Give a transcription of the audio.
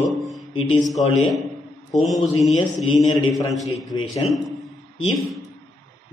It is called a homogeneous linear differential equation if